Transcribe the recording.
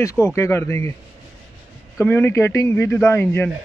इसको ओके कर देंगे। Communicating with the engine.